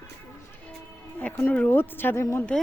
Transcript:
এখনো রোদ ছাদের মধ্যে।